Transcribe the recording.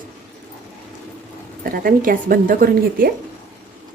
तर आता मी गॅस बंद करून घेते.